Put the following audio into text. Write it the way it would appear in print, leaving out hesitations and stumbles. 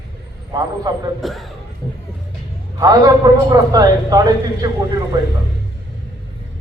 माणूस आपल्या. हा जो प्रमुख रस्ता आहे 350 कोटी रुपयाचा.